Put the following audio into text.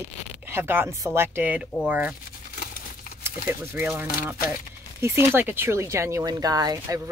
have gotten selected or if it was real or not, but he seems like a truly genuine guy.